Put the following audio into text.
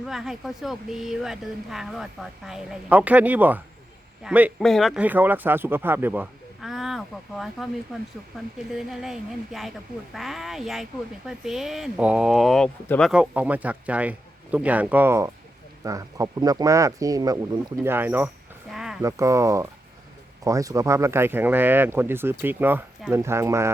ว่าให้เขาโชคดีว่าเดินทางรอดปลอดภัยอะไรอย่าง เอาแค่นี้บ่ จ้ะ ไม่ให้รักให้เขารักษาสุขภาพเดี๋ยวบ่ อ้าวก็ขอให้เขามีความสุขความเจริญอะไรอย่างนั้นยายก็พูดไปยายพูดไม่ค่อยเป็น อ๋อ แต่ว่าเขาออกมาจากใจทุกอย่างก็ขอบคุณมากๆที่มาอุดหนุนคุณยายเนาะ จ้า แล้วก็ขอให้สุขภาพร่างกายแข็งแรง คนที่ซื้อพริกเนาะ จ้ะ เดินทางมา